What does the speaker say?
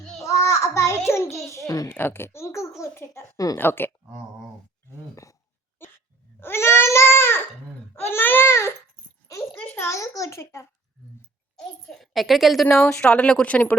బయట ఉంది. ఓకే. ఇంకో కూర్చుంటా. ఓకే. నాన్న, నాన్న, ఇంకో చాలా కూర్చుంటా. ఎక్కడికి వెళ్తున్నావు స్ట్రాలర్లో కూర్చొని ఇప్పుడు?